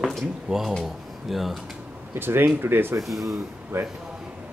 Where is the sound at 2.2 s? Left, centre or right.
Right.